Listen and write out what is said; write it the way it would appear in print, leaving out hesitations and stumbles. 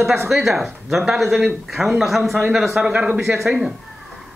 जतासुकै जाओस्, जनताले चाहिँ खाउन् नखाउन् यिनीहरू सरकारको विषय छैन।